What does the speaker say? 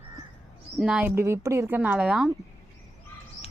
நான் இப்படி இப்படி இருக்கிறனால தான்.